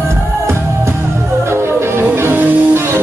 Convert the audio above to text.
(no speech)